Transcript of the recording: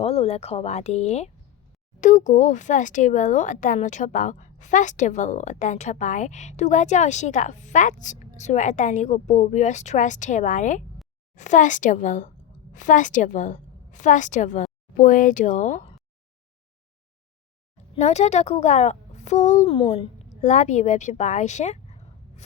လို့လည်းခေါ်ပါသေးတယ်။သူ့ကို festival လို့အသံမထွက်ပါဘူး။ Festival လို့အသံထွက်ပါတယ်။သူကကြောက်ရှေ့က fest ဆိုတဲ့အသံလေးကိုပိုပြီးတော့ stress ထည့်ပါတယ်။ Festival, festival, festival ပွဲတော်။နောက်ထပ်တစ်ခုကတော့ full moon လပြည့်ပဲဖြစ်ပါတယ်ရှင်။